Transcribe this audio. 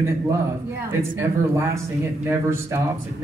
Love. Yeah. It's everlasting. It never stops. It